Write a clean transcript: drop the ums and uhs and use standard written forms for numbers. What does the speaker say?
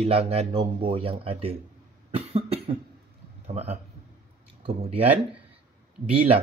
Bilangan nombor yang ada. Minta maaf. Kemudian bilang.